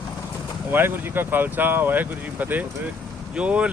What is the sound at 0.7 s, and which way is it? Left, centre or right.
Speech, right.